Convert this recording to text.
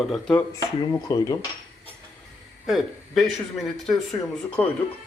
Bardakta suyumu koydum. Evet, 500 mililitre suyumuzu koyduk.